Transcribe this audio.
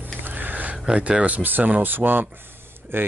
Right there with some Seminole Swamp.